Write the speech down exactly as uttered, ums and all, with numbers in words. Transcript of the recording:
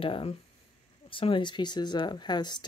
Um, some of these pieces uh, have